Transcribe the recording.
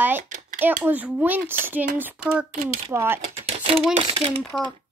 It was Winston's parking spot, so Winston parked.